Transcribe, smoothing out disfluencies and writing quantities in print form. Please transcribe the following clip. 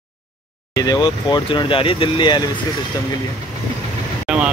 ये देखो फॉर्च्यूनर जा रही है दिल्ली एलविस के सिस्टम के लिए। हम।